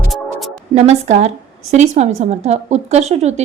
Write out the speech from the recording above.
नमस्कार, श्री स्वामी समर्थ. उत्कर्ष ज्योतिष.